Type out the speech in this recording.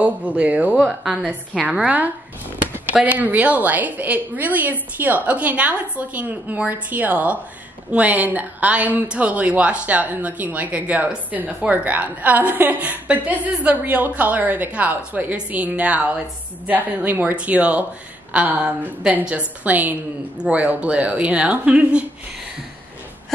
Blue on this camera, but in real life, it really is teal. Okay, now it's looking more teal when I'm totally washed out and looking like a ghost in the foreground. But this is the real color of the couch, what you're seeing now. It's definitely more teal than just plain royal blue, you know?